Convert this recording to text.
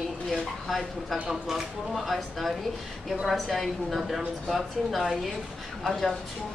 Եւ հայ-թուրքական պլատֆորմը այս տարի Եվրասիայի հիմնադրամից բացի նաեւ աջակցում։